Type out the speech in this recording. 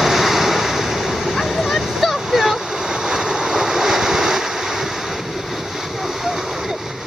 I'm stuck now.